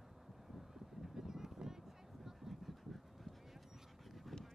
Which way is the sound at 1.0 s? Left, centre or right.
Centre.